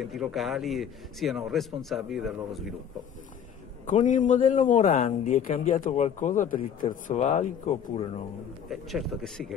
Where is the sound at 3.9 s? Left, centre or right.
Left.